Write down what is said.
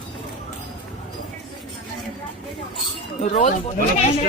నువ్వు రోజు.